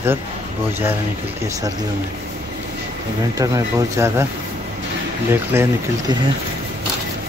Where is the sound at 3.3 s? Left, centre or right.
Centre.